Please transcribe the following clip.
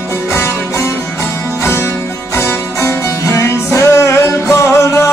Veysel.